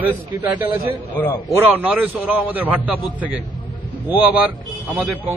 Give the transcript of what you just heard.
কি টাইটেল আছে? ওরাও, নরেশ ওরাও আমাদের ভাট্টা বুথ থেকে, ও আবার আমাদের।